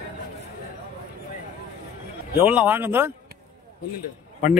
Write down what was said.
எவ்வளோ வாங்குந்தோ?